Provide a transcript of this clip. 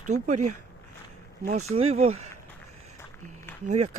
Ступорі. Можливо, ну, яка.